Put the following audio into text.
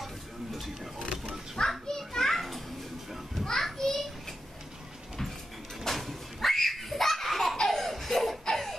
Zeigt an, dass sich der Ortsball 230 Meilen von hier entfernt.